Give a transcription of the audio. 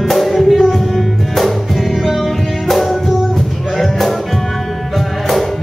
ให้เราได้เริ่มต้นใหม่